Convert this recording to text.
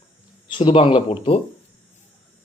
শুধু বাংলা পড়তো।